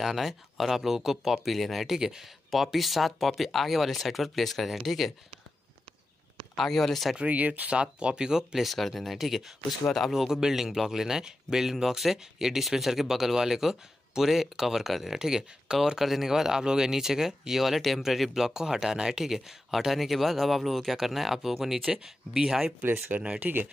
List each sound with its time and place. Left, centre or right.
0.0 s speech: centre
6.5 s speech: centre
7.2 s speech: right; by 8.6 s centre
8.6 s speech: centre
10.2 s speech: centre
23.4 s speech: right